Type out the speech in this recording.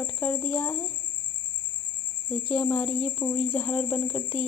Cut कर दिया है। देखिए हमारी ये पूरी झालर बनकर।